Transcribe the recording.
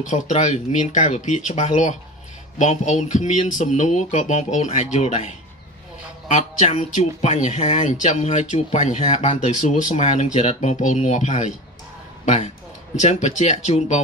ខុសត្រូវមានកាយវិភាគច្បាស់លាស់បងប្អូនគ្មានសំណួរក៏បងប្អូនអាចយល់ដែរអត់ចាំជួបបញ្ហាចិញ្ចឹមហើយជួបបញ្ហាបានទៅសួរស្មើនឹងចរិតបងប្អូនងាប់ហើយបាទអញ្ចឹងបញ្ជាក់ជូនបង។